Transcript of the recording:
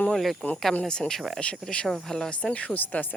আসসালামু আলাইকুম, কেমন আছেন সবাই? আশা করি সবাই ভালো আছেন, সুস্থ আছেন।